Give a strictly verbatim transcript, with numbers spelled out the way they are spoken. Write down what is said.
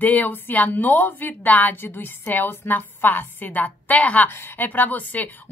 Deus e a novidade dos céus na face da terra. É para você.